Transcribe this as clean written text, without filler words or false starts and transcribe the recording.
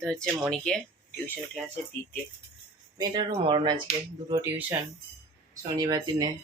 হচ্ছে মণিকে টিউশন ক্লাসে দিতে। মেয়েটারও মরণ আজকে, দুটো টিউশন শনিবার দিনে।